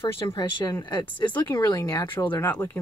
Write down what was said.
First impression, it's looking really natural. They're not looking